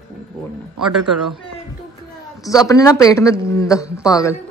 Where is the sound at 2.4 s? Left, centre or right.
Centre.